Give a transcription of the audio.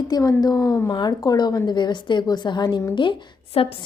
ರೀತಿ ಒಂದು ಮಾಡ್ಕೊಳ್ಳೋ ಒಂದು ವ್ಯವಸ್ಥೆಗೂ ಸಹ ನಿಮಗೆ.